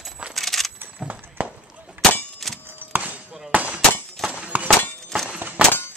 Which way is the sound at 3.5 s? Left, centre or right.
Right.